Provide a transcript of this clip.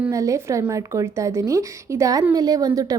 Fry ಮಾಡ್ಕೊಳ್ತಾ ಇದ್ದೀನಿ. ಇದಾದಮೇಲೆ ಒಂದು.